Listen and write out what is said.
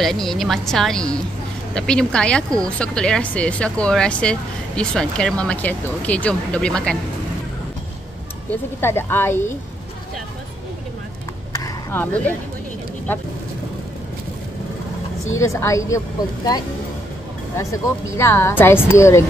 Ni matcha ni. Tapi ni bukan air aku, so aku tak boleh rasa. So aku rasa this one, caramel macchiato. Okay, jom, dah boleh makan. Biasa kita ada air. Ha, boleh. Serius, air dia pekat. Rasa kopi lah. Saiz dia.